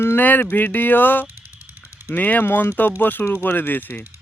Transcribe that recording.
অন্যের ভিডিও নিয়ে মন্তব্য শুরু করে দিয়েছে।